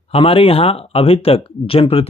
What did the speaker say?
हमारे यहाँ अभी तक जनप्रतिनिधि।